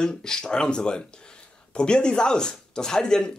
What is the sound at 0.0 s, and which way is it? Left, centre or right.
Speech, centre.